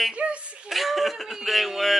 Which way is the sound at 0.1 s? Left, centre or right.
Right.